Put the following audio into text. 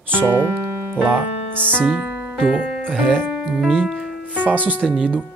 Sol, Lá, Si, Do, Ré, Mi, Fá sustenido,